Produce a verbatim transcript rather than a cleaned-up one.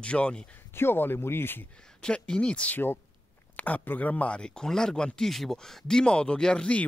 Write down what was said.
Johnny, chi vuole Murici, cioè inizio a programmare con largo anticipo, di modo che arrivo.